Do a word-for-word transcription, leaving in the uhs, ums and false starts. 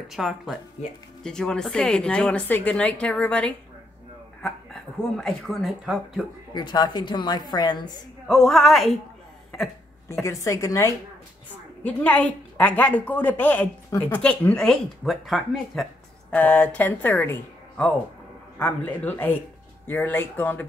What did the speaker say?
Chocolate. Yeah. Did you want to say goodnight? Okay, did you want to say goodnight to everybody? Uh, who am I going to talk to? You're talking to my friends. Oh, hi. You gonna say goodnight? Good night. I gotta go to bed. It's getting late. What time is it? Uh, ten thirty. Oh, I'm a little late. You're late going to